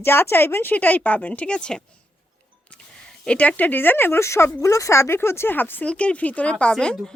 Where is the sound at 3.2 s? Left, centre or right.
Centre; by 4.3 s left.